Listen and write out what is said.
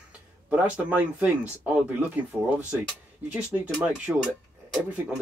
But that's the main things I'll be looking for. Obviously, you just need to make sure that everything on